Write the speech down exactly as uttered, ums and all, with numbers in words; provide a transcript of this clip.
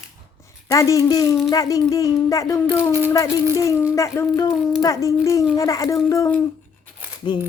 ดะดิงดิงดะดิงดิงดะดุงดุงดะดิงดิงดะดุงดุงดะดิงดิงดะดุงดุง ดิง.